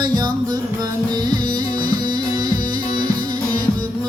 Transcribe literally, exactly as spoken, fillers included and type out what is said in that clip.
Yandır beni.